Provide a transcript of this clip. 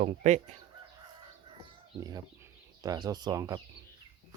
รงเป๊ะ นี่ครับ ตา22ครับ